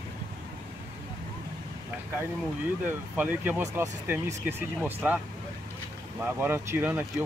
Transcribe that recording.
Na carne moída, eu falei que ia mostrar o sisteminha, esqueci de mostrar. Mas agora tirando aqui eu